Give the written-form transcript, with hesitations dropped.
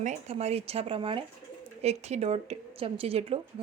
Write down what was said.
તમે તમારી ઈચ્છા પ્રમાણે 1થી 1.5 ચમચી જેટલું.